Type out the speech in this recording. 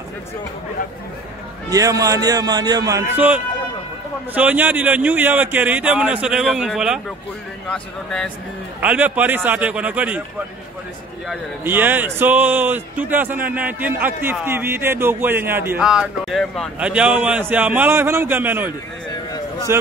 Yeah, man, yeah, man, yeah, man. So ɲaadii le, New Year be keriŋ, ite muŋ ne soto, i be muŋ fo la? Ali be Paris saatee kono kodi? Yeah, so 2019 Active TV, ite dookuwo je ɲaadii le? Ah, no. Yeah, man. A diyaamoo maŋ siyaa, malaŋ fanaŋ mu Gambianoo le ti. So i